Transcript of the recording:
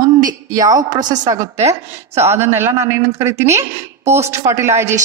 ಮುಂದೆ ಯಾವ ಪ್ರೊಸೆಸ್ ಆಗುತ್ತೆ, ಸೊ ಅದನ್ನೆಲ್ಲ ನಾನು ಏನಂತ ಕರಿತೀನಿ? Post fertilisation.